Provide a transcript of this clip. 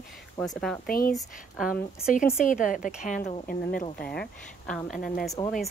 Was about these. So you can see the candle in the middle there, and then there's all these